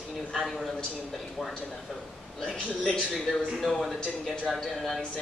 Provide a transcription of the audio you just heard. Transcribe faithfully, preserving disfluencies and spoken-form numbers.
You knew anyone on the team that you weren't in that film. Like literally, there was no one that didn't get dragged in at any stage.